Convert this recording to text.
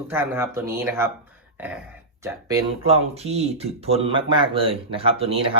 ทุกท่านนะครับตัวนี้นะครับ จะเป็นกล้องที่ถึกทนมากๆเลยนะครับ ตัวนี้นะครับ